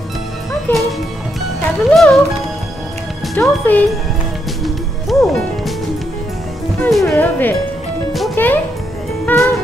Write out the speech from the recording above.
Okay, have a look. Dolphin. Oh, you love it. Okay.